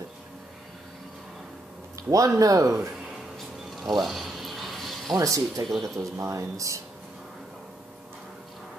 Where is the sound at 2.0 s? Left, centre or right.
Right.